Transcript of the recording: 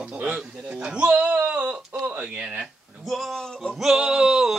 ว้าวอย่างเงี้ยนะ ว้าว ว้าว